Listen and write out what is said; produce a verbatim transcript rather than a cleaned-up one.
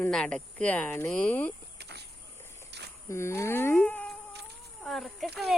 നടക്കുകയാണ്. ഉം. ഉറക്കൊക്കെ.